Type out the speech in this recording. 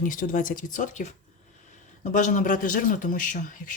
20%. Ну, бажано брати жирну, тому що якщо